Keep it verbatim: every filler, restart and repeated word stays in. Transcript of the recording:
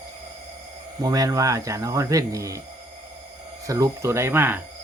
โมเมนว่าอาจารย์นครเพ็ญนี่ สรุปตัวใดมา